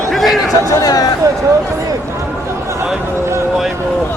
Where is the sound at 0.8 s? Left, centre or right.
Left.